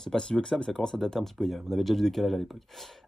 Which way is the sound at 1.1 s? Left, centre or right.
Centre.